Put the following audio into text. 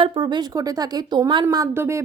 প্রবেশ ঘটে থাকে তোমার মাধ্যমে।